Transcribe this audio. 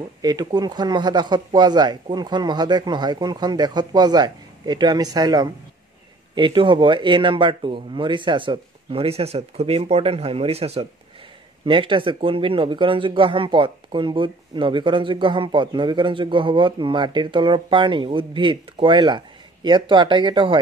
এইটো কোনখন মহাদেশত পোৱা যায়? কোনখন মহাদেশ নহয়, কোনখন দেশত পোৱা যায়, এইটো আমি চাই ল'ম। এইটো হ'ব এ নাম্বাৰটো, মৰিচাছত। মৰিচাছত খুবেই ইম্পৰ্টেণ্ট হয়, মৰিচাছত। নেক্সট আছে, কোনবিধ নবীকৰণযোগ্য সম্পদ? কোনবিধ নবীকৰণযোগ্য সম্পদ? নবীকৰণযোগ্য সম্পদ মাটিৰ তলৰ পানী, উদ্ভিদ, কয়লা। ইয়াততো আটাইকেইটা হয়।